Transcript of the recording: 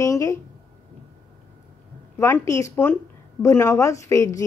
देंगे 1 टीस्पून भुना हुआ सफ़ेद।